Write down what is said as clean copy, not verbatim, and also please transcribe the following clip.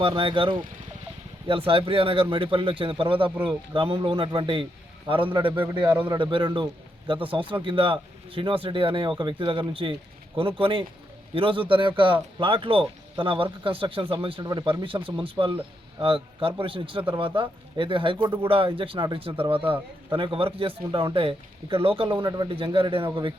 కుమార్ నాయక్ గారు ఇవాళ సాయిప్రియ నగర్ మేడిపల్లిలో చెందిన పర్వతాపూర్ గ్రామంలో ఉన్నటువంటి 671, 672 గత సంవత్సరం కింద శ్రీనివాస్ రెడ్డి అనే ఒక వ్యక్తి దగ్గర నుంచి కొనుక్కొని ఈరోజు తన యొక్క ప్లాట్లో తన వర్క్ కన్స్ట్రక్షన్ సంబంధించినటువంటి permissions municipal corporation ఇచ్చిన తర్వాత, అయితే హైకోర్టు కూడా ఇంజక్షన్ ఆర్డర్ ఇచ్చిన తర్వాత తన యొక్క వర్క్ చేసుకుంటా ఉంటే ఇక్కడ లోకల్లో ఉన్నటువంటి జంగారెడ్డి అనే ఒక వ్యక్తి.